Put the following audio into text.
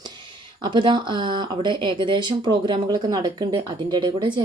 അപ്പോൾ ഇതാ അവിടെ ഏകദേശം പ്രോഗ്രാമുകളൊക്കെ നടക്കുന്നുണ്ട്. അതിന്റെ ഇടയിൽ കൂടെ.